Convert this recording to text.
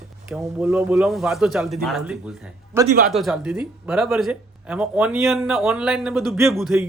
કે હું બોલવા બોલવામાં વાતો ચાલતી હતી. માણસથી ભૂલ થાય. બધી વાતો ચાલતી હતી, બરાબર છે. એમાં ઓનિયન ને ઓનલાઈન ને બધું ભેગું થઈ.